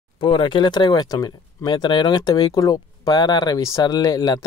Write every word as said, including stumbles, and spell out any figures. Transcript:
Por aquí les traigo esto, miren. Me trajeron este vehículo para revisarle la